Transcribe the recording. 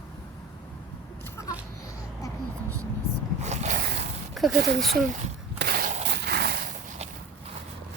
Так не тоже. Как это рисуем?